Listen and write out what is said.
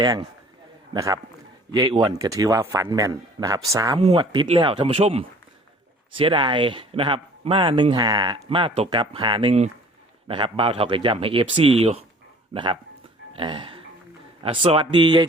ง นะครับยายอ้วนก็ถือว่าฝันแม่นนะครับสามงวดติดแล้วท่านผู้ชม เสียดายนะครับ มาหนึ่งหามาตกกับหาหนึ่ง นะครับบ่าวเท่ากับย่ำให้ FC อยู่ นะครับ สวัสดียาย